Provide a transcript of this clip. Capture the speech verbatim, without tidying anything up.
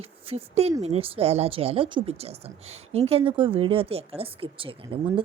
Fifteen మినిట్స్లో ఎలా చేయాలో చూపించేస్తాను. ఇంకెందుకు, వీడియో అయితే ఎక్కడ స్కిప్ చేయకండి. ముందు.